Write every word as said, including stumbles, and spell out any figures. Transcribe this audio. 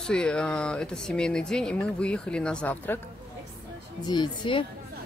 Это семейный день, и мы выехали на завтрак. Дети.